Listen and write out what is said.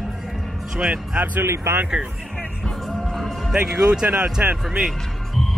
She went absolutely bonkers. Peggy Gou, 10 out of 10 for me.